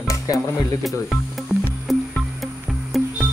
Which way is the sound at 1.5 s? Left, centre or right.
Left.